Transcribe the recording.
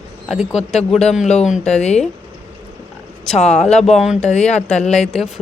అది కొత్తగూడెంలో ఉంటుంది. చాలా బాగుంటుంది ఆ తల్లి అయితే.